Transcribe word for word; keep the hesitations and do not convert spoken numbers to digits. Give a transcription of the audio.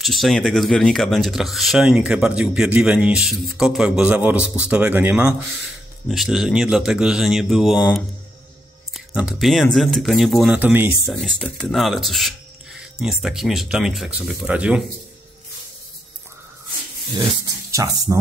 Czyszczenie tego zbiornika będzie troszeczkę bardziej upierdliwe niż w kotłach, bo zaworu spustowego nie ma. Myślę, że nie dlatego, że nie było na to pieniędzy, tylko nie było na to miejsca niestety. No ale cóż, nie z takimi rzeczami człowiek sobie poradził. Jest ciasno.